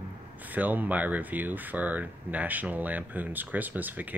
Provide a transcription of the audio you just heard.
Film my review for National Lampoon's Christmas Vacation.